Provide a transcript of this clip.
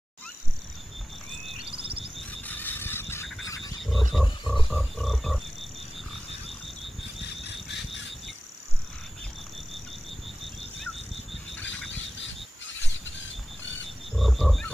(no speech)